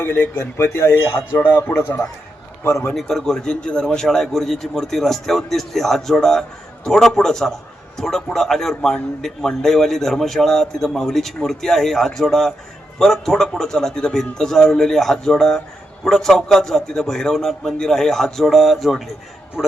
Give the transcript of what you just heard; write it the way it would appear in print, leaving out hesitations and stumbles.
गेले गणपती आहे, हात जोडा, पुढं चला. परभणीकर गुरुजींची धर्मशाळा आहे, गुरुजीची मूर्ती रस्त्यावर दिसते, हात जोडा. थोडं पुढं चला. थोडं पुढं आल्यावर मंडईवाली धर्मशाळा, तिथं माऊलीची मूर्ती आहे, हात जोडा. परत थोडं पुढं चला, तिथं भिंत चालवलेली, हात जोडा. पुढं चौकात जा, तिथं भैरवनाथ मंदिर आहे, हात जोडा. जोडले. पुढं.